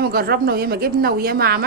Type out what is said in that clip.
جربنا وياما جبنا وياما عملنا.